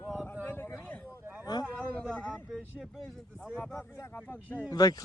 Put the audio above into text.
Vek.